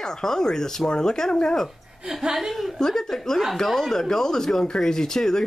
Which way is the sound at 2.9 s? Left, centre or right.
Centre.